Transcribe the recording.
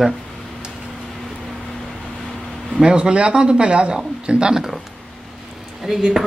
मैं उसको ले आता हूँ, तुम पहले आ जाओ, चिंता न करो। अरे ये।